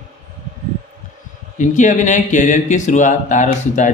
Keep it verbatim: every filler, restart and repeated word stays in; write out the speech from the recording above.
इनकी अभिनय कैरियर की शुरुआत तारा सुतारिया।